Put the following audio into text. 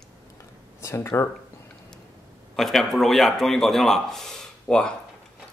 芡汁儿，我天，不容易啊，终于搞定了，哇！